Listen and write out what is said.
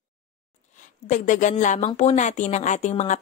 Dagdagan lamang po natin ang ating mga